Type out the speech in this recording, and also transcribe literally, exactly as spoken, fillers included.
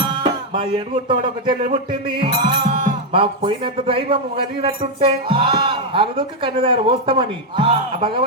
మా ఏడుగురు తోడు ఒక చెల్లెలు పుట్టింది. మాకు పోయినంత దైవం కలిగినట్టుంటే అరుదుకు కన్నుదారు పోస్తామని ఆ భగవంతుడు.